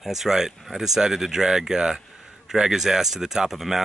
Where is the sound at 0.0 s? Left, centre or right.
Centre.